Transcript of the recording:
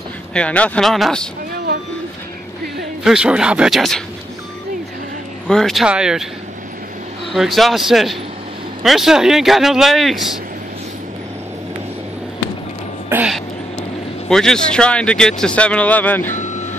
They got nothing on us. Peace out, bitches. We're tired. We're exhausted. Marissa, you ain't got no legs. We're just trying to get to 7-Eleven.